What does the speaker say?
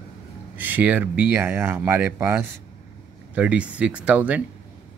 Share B आया हमारे पास 36,000।